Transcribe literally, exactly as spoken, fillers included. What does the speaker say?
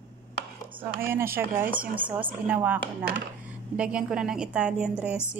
So, ayan na siya guys, yung sauce, ginawa ko na. Nilagyan ko na ng Italian dressing.